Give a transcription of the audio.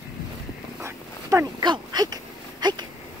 Bunny, go, hike, hike.